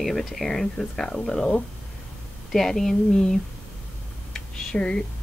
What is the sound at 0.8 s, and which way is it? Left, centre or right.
Speech, centre.